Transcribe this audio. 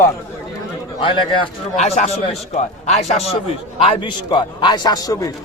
আয় 720 কয়, আয় 720, আয় 20 কয়, আয় 720।